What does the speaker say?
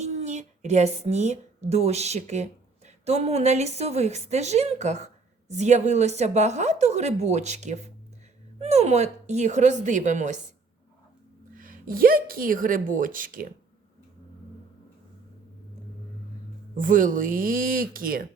Рясні дощики. Тому на лісових стежинках з'явилося багато грибочків. Ну, ми їх роздивимось. Які грибочки? Великі.